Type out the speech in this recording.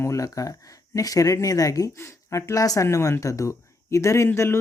ಮೂಲಕ. ನೆಕ್ಸ್ಟ್ ಎರಡನೇದಾಗಿ ಅಟ್ಲಾಸ್ ಅನ್ನುವಂಥದ್ದು, ಇದರಿಂದಲೂ.